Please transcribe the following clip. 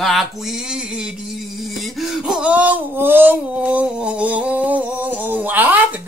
ကွံဒံ